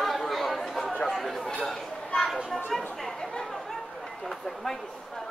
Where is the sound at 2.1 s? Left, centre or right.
Left.